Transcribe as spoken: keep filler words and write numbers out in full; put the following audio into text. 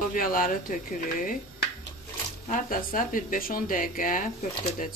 Lobyaları tökürük. Hardasa bir beş on dəqiqə pörtlədəcəyik.